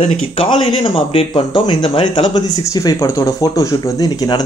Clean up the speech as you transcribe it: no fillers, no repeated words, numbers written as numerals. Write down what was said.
இன்னைக்கு காலையிலே நம்ம அப்டேட் பண்ணிட்டோம். இந்த மாதிரி தளபதி 65 படத்தோட போட்டோ ஷூட் வந்து இன்னைக்கு.